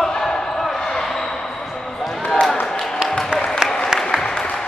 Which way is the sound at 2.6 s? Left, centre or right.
Centre.